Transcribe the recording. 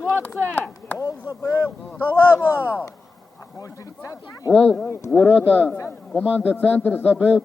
Гол забив Талама! Гол в ворота команди «Центр» забив.